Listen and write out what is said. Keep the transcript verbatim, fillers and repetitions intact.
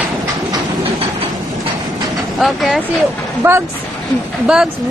Okay, I see bugs, bugs.